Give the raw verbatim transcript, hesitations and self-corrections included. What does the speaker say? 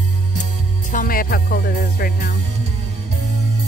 Tell Matt how cold it is right now.